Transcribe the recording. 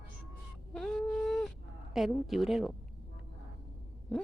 ไก่ลุงจิ๋วได้ลูก